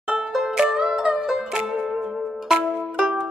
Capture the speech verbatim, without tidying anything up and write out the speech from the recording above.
(no speech)